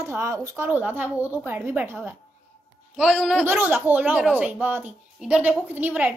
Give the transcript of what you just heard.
था, उसका रोजा था, वो तो अकेडमी बैठा हुआ है। और उधर रोजा खोल रहा होगा, सही बात ही। इधर देखो कितनी वैरायटी।